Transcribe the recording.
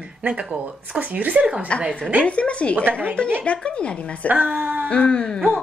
なんかこう少し許せるかもしれないですよね。許せますし、お互いにね。本当に楽になります。もう。